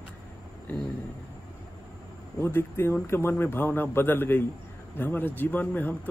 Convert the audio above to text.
वो देखते हैं उनके मन में भावना बदल गई, हमारे जीवन में हम तो।